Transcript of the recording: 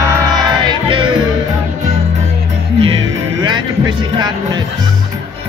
I do. You and your pussycat lips.